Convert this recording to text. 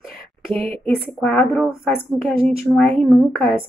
Porque esse quadro faz com que a gente não erre nunca essa